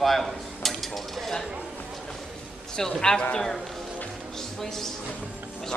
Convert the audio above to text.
Violence, Mike told us. So after Swiss.